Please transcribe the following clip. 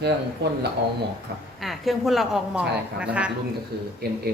เครื่องพ่นละอองหมอกครับ เครื่องพ่นละอองหมอก ใช่ครับ นะคะ รหัสรุ่นก็คือ MM